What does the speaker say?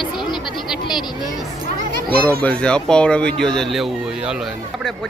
છે ને બધી કટલેરી લેવી છે. બરોબર છે, અપાવર આવી ગયો છે, લેવું હોય હાલો એને. આપણે.